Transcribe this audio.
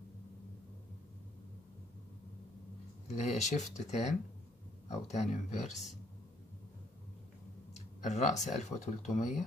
اللي هي shift tan أو tan inverse، الرأس 1300.